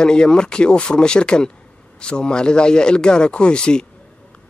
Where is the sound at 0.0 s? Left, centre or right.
Centre.